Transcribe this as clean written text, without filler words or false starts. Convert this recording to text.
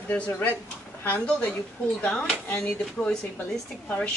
There's a red handle that you pull down and it deploys a ballistic parachute.